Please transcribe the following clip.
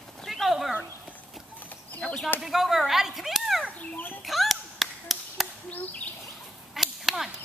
Big over. That was not a big over. Addie, come here. Come. Addie, come on.